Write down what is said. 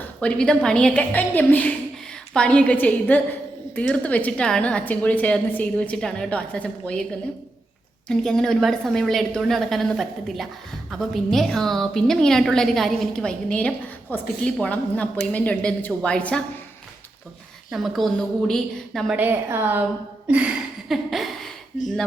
ഒരുവിധം പണിയൊക്കെ എന്റെ അമ്മേ പണിയൊക്കെ ചെയ്ത് തീർത്ത് വെച്ചിട്ടാണ്, അച്ഛൻ കൂടി ചേർന്ന് ചെയ്ത് വെച്ചിട്ടാണ് കേട്ടോ അച്ചാച്ചൻ പോയേക്കുന്നത്. എനിക്കങ്ങനെ ഒരുപാട് സമയമുള്ള എടുത്തുകൊണ്ട് നടക്കാനൊന്നും പറ്റത്തില്ല. അപ്പോൾ പിന്നെ മെയിനായിട്ടുള്ളൊരു കാര്യം, എനിക്ക് വൈകുന്നേരം ഹോസ്പിറ്റലിൽ പോകണം. ഇന്ന് അപ്പോയിൻമെന്റ് ഉണ്ട്, ഇന്ന് ചൊവ്വാഴ്ച. അപ്പം നമുക്ക് ഒന്നുകൂടി നമ്മുടെ